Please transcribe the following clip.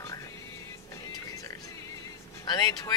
I need tweezers. I need tweezers.